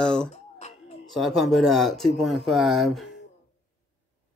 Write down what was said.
So I pump it up 2.5.